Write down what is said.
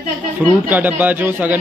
Fruit का डब्बा जो सगन।